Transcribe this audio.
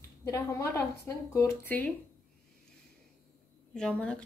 Դրա համար անցնենք գործի։ Ժամանակ։